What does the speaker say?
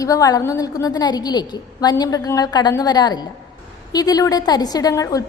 ഇവ വളർന്നു നിൽക്കുന്നതിനരികിലേക്ക് വന്യമൃഗങ്ങൾ കടന്നു വരാറില്ല. ഇതിലൂടെ തരിശിടങ്ങൾ.